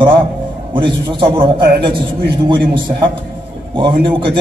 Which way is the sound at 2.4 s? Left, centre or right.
Centre.